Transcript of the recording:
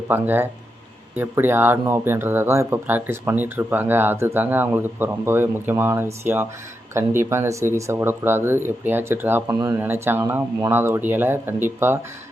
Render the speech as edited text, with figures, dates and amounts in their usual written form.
இருப்பாங்க. எப்படி ஆடணும் அப்படின்றத தான் இப்போ ப்ராக்டிஸ் பண்ணிகிட்ருப்பாங்க. அதுதாங்க அவங்களுக்கு இப்போ ரொம்பவே முக்கியமான விஷயம். கண்டிப்பாக இந்த சீரீஸை விடக்கூடாது. எப்படியாச்சும் ட்ரா பண்ணணும்னு நினச்சாங்கன்னா மூணாவது ஓடிஐயில் கண்டிப்பாக.